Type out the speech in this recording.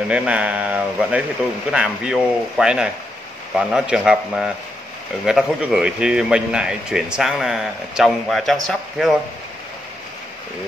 Nên là vẫn đấy thì tôi cũng cứ làm video quay này. Còn nó trường hợp mà người ta không cho gửi thì mình lại chuyển sang là trồng và chăm sóc thế thôi.